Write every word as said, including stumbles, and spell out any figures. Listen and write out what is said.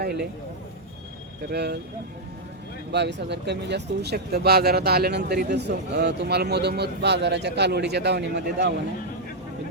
राहिले. तर बावीस हजार कमी जास्त होऊ शकतं बाजारात आल्यानंतर. इथं सो- अं, तुम्हाला मधोमध बाजाराच्या कालवडीच्या दावणीमध्ये दावण आहे.